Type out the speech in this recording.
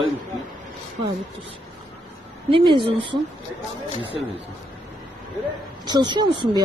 Bayburtluyum. Bayburtluysun. Ne mezunsun? Lise mezunu. Çalışıyor musun bir